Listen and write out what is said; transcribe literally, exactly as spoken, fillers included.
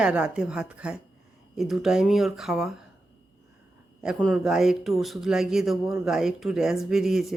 আর রাতে ভাত খায়, এই দু টাইমই ওর খাওয়া। এখন ওর গায়ে একটু ওষুধ লাগিয়ে দেবো, ওর গায়ে একটু র্যাশ বেরিয়েছে।